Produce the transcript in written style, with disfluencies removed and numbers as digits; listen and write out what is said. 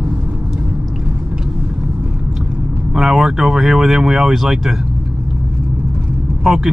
When I worked over here with him, we always liked to poke and